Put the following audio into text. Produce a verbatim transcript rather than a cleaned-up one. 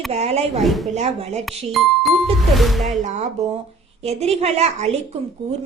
வேலை வாய்ப்புல வளர்ச்சி, கூட்டு தொழில லாபம், எதிரிகளை அழிக்கும் கூர்மை.